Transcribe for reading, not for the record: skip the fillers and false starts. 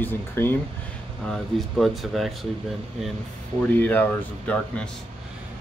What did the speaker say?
And cream. These buds have actually been in 48 hours of darkness.